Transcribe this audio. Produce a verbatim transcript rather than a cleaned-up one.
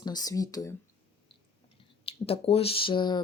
Освітою. Також.